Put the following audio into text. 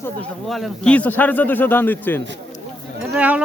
কি 1450 ধান দিচ্ছেন? এটা হলো।